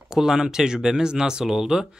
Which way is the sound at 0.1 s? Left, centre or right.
Centre.